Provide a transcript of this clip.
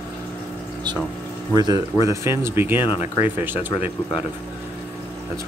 So where the fins begin on a crayfish, that's where they poop out of. That's